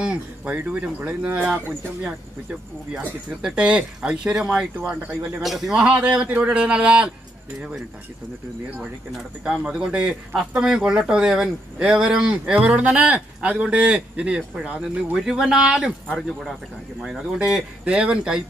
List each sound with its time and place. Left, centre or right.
0.0 s speech: centre
3.3 s speech: centre
5.4 s speech: centre
9.1 s speech: centre